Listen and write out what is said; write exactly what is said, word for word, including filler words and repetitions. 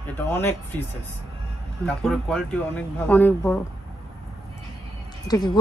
এটা অনেক free size, কাপড়ের কোয়ালিটি অনেক ভালো, অনেক বড়। এটা কি?